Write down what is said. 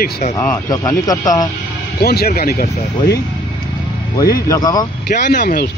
एक साथ। हाँ, छेड़खानी करता है। कौन छेड़खानी करता है? वही लड़का। क्या नाम है उसका?